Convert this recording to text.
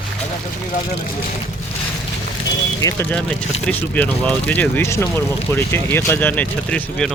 1036 રૂપિયાનો ભાવ થયો છે. 20 નંબર મગફળી છે, 1036 રૂપિયાનો.